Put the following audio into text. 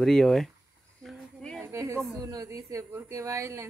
Brillo, ¿eh? Sí, a veces uno dice, ¿por qué bailan?